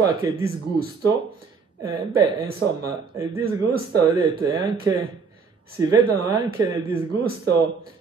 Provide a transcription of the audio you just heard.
Qualche disgusto, beh, insomma, il disgusto, vedete, anche, si vedono anche nel disgusto.